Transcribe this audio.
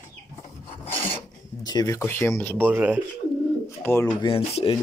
Dzisiaj wykosiłem zboże w polu, więc